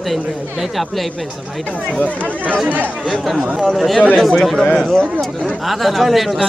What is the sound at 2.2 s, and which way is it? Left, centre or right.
Speech, right.